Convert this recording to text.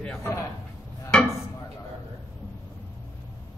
Yeah. Smart Robert.